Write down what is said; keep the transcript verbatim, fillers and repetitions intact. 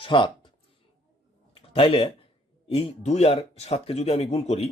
সাত। তাইলে এই দুই আর সাতকে যদি আমি গুণ করি।